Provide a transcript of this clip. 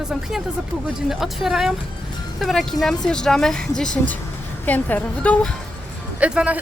Zamknięte, za pół godziny otwierają. Tym rekinem zjeżdżamy 10 pięter w dół. 12,